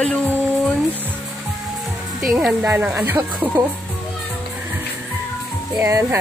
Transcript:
Balloons. Ito yung handa ng anak ko. Yan.